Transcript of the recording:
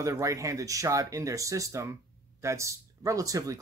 Another right-handed shot in their system that's relatively